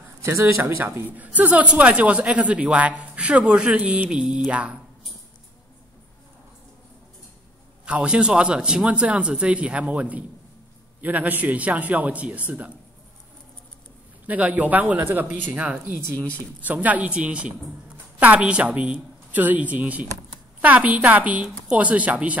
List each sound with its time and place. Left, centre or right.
0.2 s speech: right; by 4.7 s centre
7.8 s a man's voice: centre
14.2 s a man's voice: centre